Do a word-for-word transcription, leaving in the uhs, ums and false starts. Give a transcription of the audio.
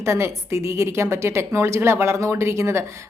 തന്നെ സ്ഥിരീകരിക്കാൻ പറ്റിയ ടെക്നോളജികളാണ് വളർന്നുകൊണ്ടിരിക്കുന്നത്.